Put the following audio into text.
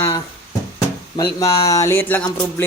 Maliit lang ang problema.